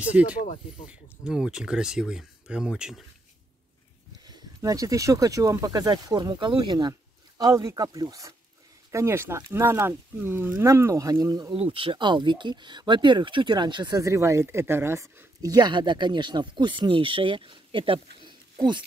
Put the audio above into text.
Сеть. Ну, очень красивый, прям очень. Значит, еще хочу вам показать форму Калугина. Алвика Плюс. Конечно, она намного лучше Алвики. Во-первых, чуть раньше созревает, это раз. Ягода, конечно, вкуснейшая. Это куст.